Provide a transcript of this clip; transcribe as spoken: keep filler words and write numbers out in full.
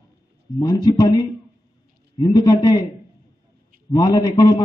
మంచి పని. ఎందుకంటే వాళ్ళని ఎక్కడో.